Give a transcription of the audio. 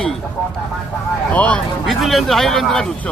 미들랜드 하이랜드가 좋죠.